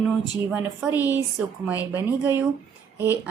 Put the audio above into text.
જીવન ફરી સુખમય બની ગયું. હે.